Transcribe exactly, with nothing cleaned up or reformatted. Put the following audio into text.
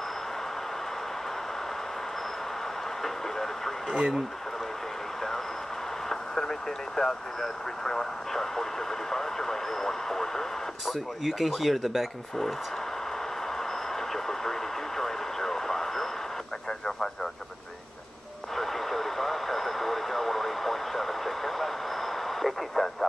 United three twenty-one, In descend and maintain eight thousand. Descend and maintain eight thousand, United three twenty-one. Shark forty-seven fifty-five, turn right heading one four zero. So you can hear the back and forth. JetBlue three eighty-two, turn right heading zero five zero. Right turn zero five zero, JetBlue three eighty-two. thirteen seventy-five, contact the Woody Tower one one eight point seven, take care. eighteen seventy-five.